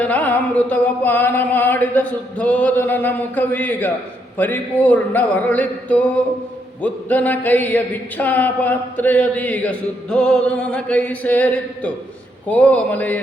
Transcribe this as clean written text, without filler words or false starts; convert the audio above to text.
ವಚನಾಮೃತವ ಪಾನ ಮಾಡಿದ ಶುದ್ಧೋದನನ ಮುಖವೀಗ ಪರಿಪೂರ್ಣ ವರಳಿತ್ತು. ಬುದ್ಧನ ಕೈಯ ಭಿಕ್ಷಾಪಾತ್ರೆಯದೀಗ ಶುದ್ಧೋದನನ ಕೈ ಸೇರಿತ್ತು. ಕೋಮಲೆಯ.